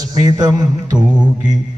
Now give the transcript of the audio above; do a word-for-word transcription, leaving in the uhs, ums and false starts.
സ്മിതം തൂകി.